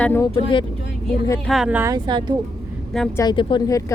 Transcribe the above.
หนูเพิ่นเฮ็ดบุญเฮ็ดทานหลายสาธุน้ำใจแต่เพิ่นเฮ็ด